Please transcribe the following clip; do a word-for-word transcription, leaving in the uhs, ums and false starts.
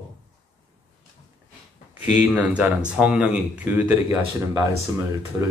귀 있는 자는 성령이 교회들에게 하시는 말씀을 들을.